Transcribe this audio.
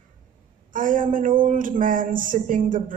I am an old man sipping the